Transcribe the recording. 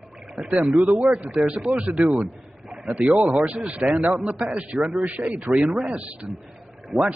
Let them do the work that they're supposed to do, and let the old horses stand out in the pasture under a shade tree and rest and watch.